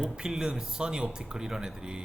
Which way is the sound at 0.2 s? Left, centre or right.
Centre.